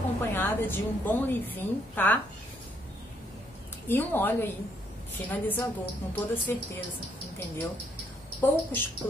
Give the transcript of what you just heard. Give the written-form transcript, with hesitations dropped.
Acompanhada de um bom leave-in, tá? E um óleo aí, finalizador, com toda certeza, entendeu? Poucos